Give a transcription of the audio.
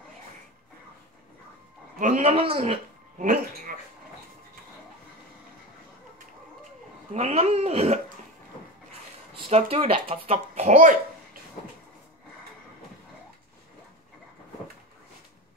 Stop doing that. That's the point.